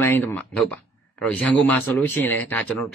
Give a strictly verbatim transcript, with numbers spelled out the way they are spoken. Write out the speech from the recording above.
လိုင်းမှာလုပ်ပါ။အဲ့တော့ရန်ကုန်မှာဆိုလို့ရှိရင်လည်းဒါကျွန်တော်တို့။